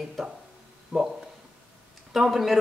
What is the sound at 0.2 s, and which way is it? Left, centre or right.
Speech, centre.